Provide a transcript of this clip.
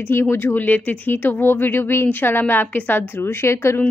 थी हूँ, झूल लेती थी। तो वो वीडियो भी इंशाल्लाह मैं आपके साथ ज़रूर शेयर करूँगी।